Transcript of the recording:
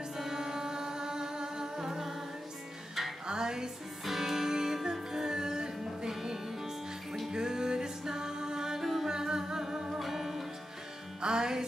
Eyes. Eyes that see the good in things when good is not around. Eyes.